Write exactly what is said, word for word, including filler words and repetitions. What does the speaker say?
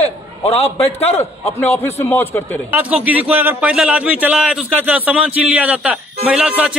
और आप बैठकर अपने ऑफिस में मौज करते रहिए। रात को किसी को अगर पैदल आदमी चला है तो उसका सामान छीन लिया जाता है, महिला के साथ।